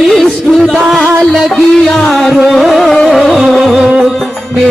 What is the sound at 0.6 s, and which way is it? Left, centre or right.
Music, centre.